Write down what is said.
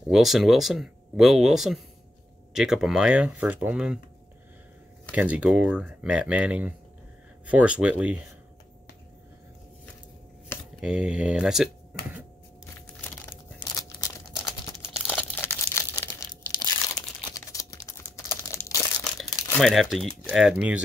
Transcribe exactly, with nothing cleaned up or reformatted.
Wilson Wilson, Will Wilson, Jacob Amaya, first Bowman, Kenzie Gore, Matt Manning, Forrest Whitley, and that's it. Might have to add music.